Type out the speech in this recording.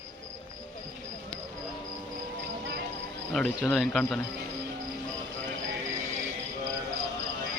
ನೋಡಿ ಚಂದ್ರ ಹೆಂಗೆ ಕಾಣ್ತಾನೆ.